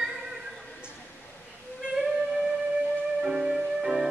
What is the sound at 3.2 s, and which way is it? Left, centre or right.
Music, centre.